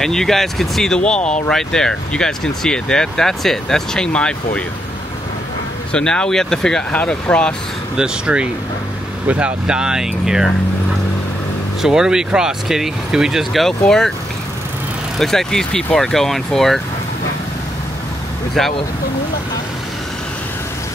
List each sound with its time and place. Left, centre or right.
0.0 s speech: centre
5.9 s speech: centre
6.9 s speech: centre
7.9 s speech: centre
11.8 s speech: centre
15.1 s speech: centre
18.6 s speech: centre